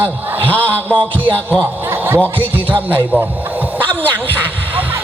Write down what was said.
หากบ่ขี้หักเคราะห์ บ่ขี้ที่ทำไหนบ่ ทำหยังค่ะ